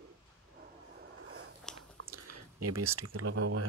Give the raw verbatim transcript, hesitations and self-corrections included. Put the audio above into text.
ये भी स्टिकर लगा हुआ है।